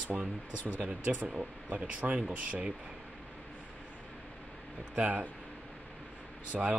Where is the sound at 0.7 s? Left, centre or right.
Right.